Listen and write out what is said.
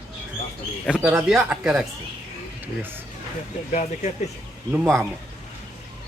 এখন তারা দিয়া আটকে রাখছে। ঠিক আছে। নুম্মা আহমদ।